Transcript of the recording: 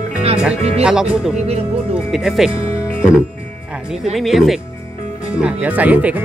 นะ พี่ อ่ะลองพูดดู พี่ลองพูดดู ปิดเอฟเฟกต์ นี่คือไม่มีเอฟเฟกต์ เดี๋ยวใส่เอฟเฟกต์